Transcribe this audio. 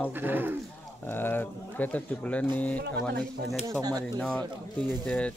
Je Greater Tipraland ni awareness phainai chongmari no twiwi je.